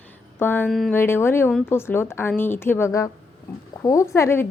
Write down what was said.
पण वेळेवर येऊन पोचलोत. आणि इथे बघा, खूप सारे.